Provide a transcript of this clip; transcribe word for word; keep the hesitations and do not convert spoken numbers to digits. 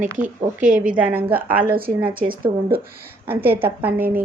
ఒకే విధానంగా ఆలోచన చేస్తూ ఉండు. అంతే తప్ప నేను.